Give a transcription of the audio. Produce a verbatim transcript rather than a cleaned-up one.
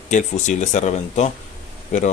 Que el fusible se reventó, pero.